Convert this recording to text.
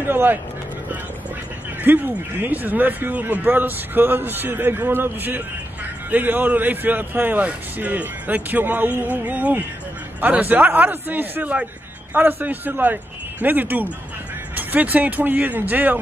You know, like, people, nieces, nephews, little brothers, cousins, shit, they growing up and shit. They get older, they feel that pain, like, shit, they killed my ooh, ooh, ooh, ooh. I done seen shit like, niggas do 15, 20 years in jail.